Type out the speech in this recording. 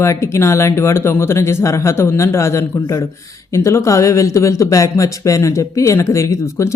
వాటికి నాలాంటి వాడు దొంగతనం చేసే అర్హత ఉందని రాజు అనుకుంటాడు. ఇంతలో కావ్య వెళ్తూ వెళ్తూ బ్యాగ్ మర్చిపోయాను అని చెప్పి వెనక తిరిగి చూసుకొని.